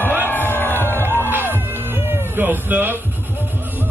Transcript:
What? Go, Snub.